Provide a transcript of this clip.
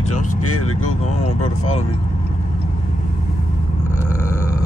I'm scared to go. I don't want bro to follow me.